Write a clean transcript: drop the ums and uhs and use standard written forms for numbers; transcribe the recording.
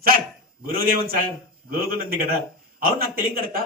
Sir గురువుదేవం sir, Google ఉంది కదా. అవును, నాకు తెలియదు కదా.